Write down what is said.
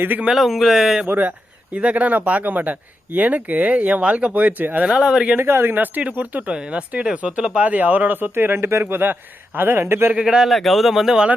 இதுக்கு மேலே உங்களை ஒரு இதை கூட நான் பார்க்க மாட்டேன். எனக்கு என் வாழ்க்கை போயிடுச்சு. அதனால அவருக்கு எனக்கு அதுக்கு நஷ்டீடு கொடுத்துட்டோம். நஷ்டீடு சொத்துல பாதி அவரோட சொத்து 2 பேருக்கு போதா, அதை 2 பேருக்கு கூட இல்லை. கௌதம் வந்து வளர்.